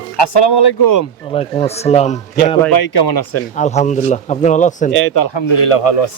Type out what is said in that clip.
আসসালামু আলাইকুম। ওয়ালাইকুম আসসালাম। হ্যাঁ। ইয়াকুব ভাই, কেমন আছেন? আলহামদুলিল্লাহ, আপনি ভালো আছেন? এই তো আলহামদুলিল্লাহ ভালো আছি।